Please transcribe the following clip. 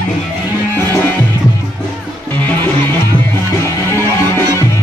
(no speech)